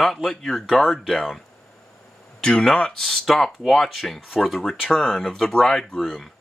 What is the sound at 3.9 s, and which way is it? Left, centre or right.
Speech, centre.